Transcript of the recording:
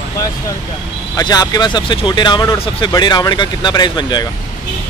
500 रुपया। अच्छा, आपके पास सबसे छोटे रावण और सबसे बड़े रावण का कितना प्राइस बन जाएगा?